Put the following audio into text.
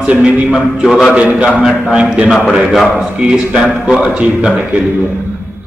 से मिनिमम 14 दिन का हमें टाइम देना पड़ेगा उसकी स्ट्रेंथ को अचीव करने के लिए।